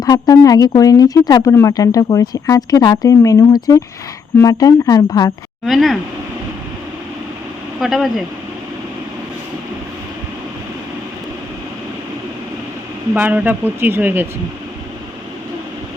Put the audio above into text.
ভাতটা আমি আগে করে নিয়েছি, তারপরে মাটনটা করেছি। আজকে রাতের মেনু হচ্ছে মাটন আর ভাত। হবে না? কটা বাজে? 12টা 25 হয়ে গেছে।